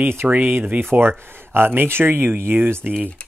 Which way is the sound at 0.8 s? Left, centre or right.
Right.